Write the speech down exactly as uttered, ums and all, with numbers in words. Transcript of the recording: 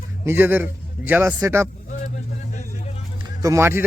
নিজেদের জেলার সেট। তো মাটিটা।